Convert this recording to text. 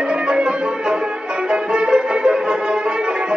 (no speech)